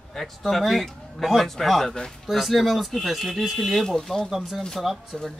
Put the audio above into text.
तो मैं बहुत, हाँ, तो इसलिए मैं उसकी फैसिलिटीज़ के लिए बोलता हूँ कम से कम सर आप 70।